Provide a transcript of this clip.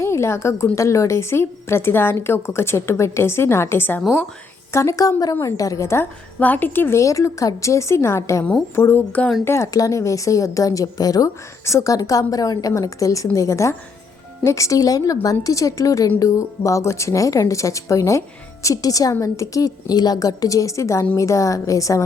ఇలాగ గుంటల్లోడేసి ప్రతిదానికి ఒక్కొక్క చెట్టు పెట్టేసి నాటేశాము. కనకాంబరం అంటారు కదా, వాటికి వేర్లు కట్ చేసి నాటాము. పొడుగ్గా ఉంటే అట్లానే వేసేయొద్దు అని చెప్పారు. సో కనకాంబరం అంటే మనకు తెలిసిందే కదా. నెక్స్ట్ ఈ లైన్లో బంతి చెట్లు 2 బాగొచ్చినాయి, 2 చచ్చిపోయినాయి. చిట్టి చామంతికి ఇలా గట్టు చేసి దాని మీద వేసాము.